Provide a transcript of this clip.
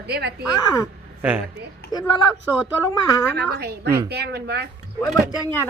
เด้บัดนี้ เออ คิดว่าเราโสดตัวลงมาหา แต่ว่า เนาะ บ่ให้แต่งมันบ่ โอ้ยบ่แจ้งญาติ